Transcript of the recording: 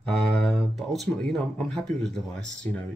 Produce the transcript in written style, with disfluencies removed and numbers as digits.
But ultimately, you know, I'm happy with the device. You know,